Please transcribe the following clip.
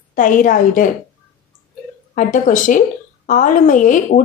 Thyroid. அடுத்த question, ஆளுமையை